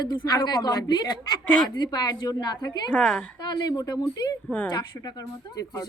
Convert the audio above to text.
200 টাকায় কমপ্লিট। আর যদি পায়ের জোর না থাকে তাহলে মোটামুটি 400 টাকার মতো।